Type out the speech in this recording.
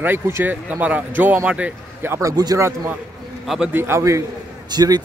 રાખ્યું છે તમારા જોવા માટે કે આપણા ગુજરાતમાં આ બધી આવી જ રીતે.